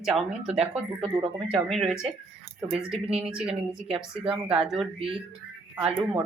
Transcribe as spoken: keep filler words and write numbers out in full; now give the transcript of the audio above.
Chowmein. তো দেখো, দুটো দু রকমের চাউমিন রয়েছে। তো ভেজিটেবল নিয়ে নিচ্ছি, এখানে নিয়েছি ক্যাপসিকাম, গাজর, বিট, আলু, মটর।